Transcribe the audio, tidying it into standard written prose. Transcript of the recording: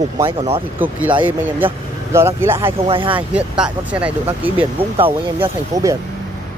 Cục máy của nó thì cực kỳ là êm anh em nhé. Giờ đăng ký lại 2022, hiện tại con xe này được đăng ký biển Vũng Tàu anh em nhé, thành phố biển.